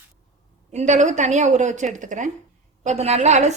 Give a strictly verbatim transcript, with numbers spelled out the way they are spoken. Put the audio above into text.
இந்த அளவு தனியாக ஊற வச்சு எடுத்துக்கிறேன். இப்போ அதை நல்லா அலசி.